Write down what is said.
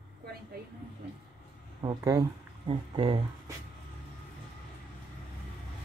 41.50. Ok.